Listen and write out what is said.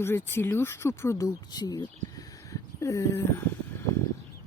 Дуже цілющу продукцію.